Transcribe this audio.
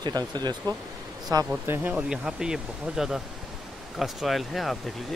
अच्छे ढंग से जो इसको साफ होते हैं। और यहाँ पे ये बहुत ज़्यादा कास्टर ऑयल है, आप देख लीजिए।